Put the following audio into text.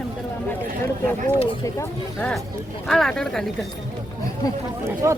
કરવા માટે તડકો બહુ છે કામ. હા, આલા તડકા લીધા.